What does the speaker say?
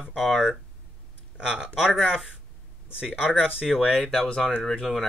Our autograph, let's see, autograph COA, that was on it originally when I